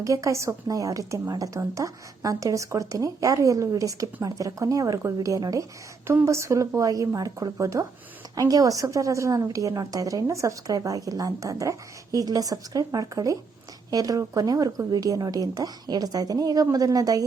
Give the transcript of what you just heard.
ನುಗ್ಗೆಕಾಯಿ ಸೊಪ್ಪನ್ನ ಯಾವ ರೀತಿ ಮಾಡೋದು ಅಂತ ನಾನು ತಿಳಿಸ್ಕೊಡ್ತೀನಿ. ಯಾರು ಎಲ್ಲೂ ವಿಡಿಯೋ ಸ್ಕಿಪ್ ಮಾಡ್ತೀರಾ, ಕೊನೆಯವರೆಗೂ ವಿಡಿಯೋ ನೋಡಿ. ತುಂಬ ಸುಲಭವಾಗಿ ಮಾಡ್ಕೊಳ್ಬೋದು. ಹಂಗೆ ಹೊಸಬ್ರಾದ್ರೂ ನಾನು ವಿಡಿಯೋ ನೋಡ್ತಾ ಇದ್ದರೆ, ಇನ್ನೂ ಸಬ್ಸ್ಕ್ರೈಬ್ ಆಗಿಲ್ಲ ಅಂತಂದರೆ ಈಗಲೇ ಸಬ್ಸ್ಕ್ರೈಬ್ ಮಾಡ್ಕೊಳ್ಳಿ. ಎಲ್ಲರೂ ಕೊನೆವರೆಗೂ ವಿಡಿಯೋ ನೋಡಿ ಅಂತ ಹೇಳ್ತಾ ಇದ್ದೀನಿ. ಈಗ ಮೊದಲನೇದಾಗಿ.